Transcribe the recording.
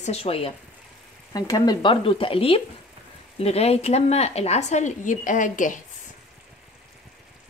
شوية. هنكمل برضو تقليب لغاية لما العسل يبقى جاهز.